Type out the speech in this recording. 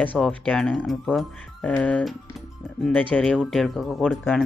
സോഫ്റ്റാണ്. അപ്പോൾ എന്താ ചെറിയ കുട്ടികൾക്കൊക്കെ കൊടുക്കുകയാണെന്നുണ്ടെങ്കിൽ.